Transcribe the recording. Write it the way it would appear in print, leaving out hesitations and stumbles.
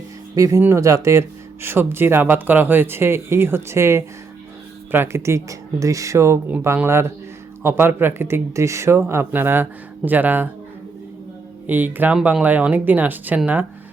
বিভিন্ন জাতের সবজির আবাদ করা হয়েছে। এই হচ্ছে প্রাকৃতিক দৃশ্য, বাংলার অপার প্রাকৃতিক দৃশ্য। আপনারা যারা এই গ্রাম বাংলায় অনেক দিন আসছেন না,